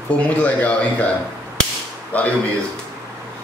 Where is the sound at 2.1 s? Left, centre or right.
Left.